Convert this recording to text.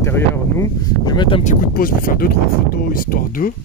Nous. Je vais mettre un petit coup de pause pour faire 2-3 photos histoire d'eux.